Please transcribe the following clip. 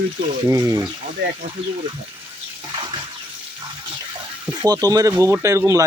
হুম হুম। আমাদের এক মাসের গোবরে স্যার। প্রথমের গোবরটা এরকম লাগে।